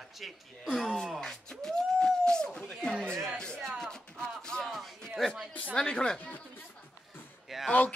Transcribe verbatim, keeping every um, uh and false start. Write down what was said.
え、何これ？ Yeah.